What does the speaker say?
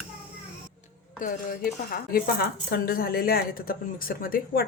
तर हे पहा, थंड झालेले आहेत. आता आपण मिक्सरमध्ये वाट.